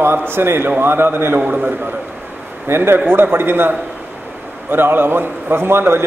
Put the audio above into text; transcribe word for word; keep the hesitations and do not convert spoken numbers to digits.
അർച്ചനയിലോ ആരാധനയിലോ ഓടുന്ന ഒരു കാലഘട്ടം. എന്റെ കൂടെ പഠിക്കുന്ന ഒരാൾ, അവൻ റഹ്മാന്റെ വലിയ